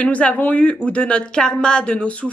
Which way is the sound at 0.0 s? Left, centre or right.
Left.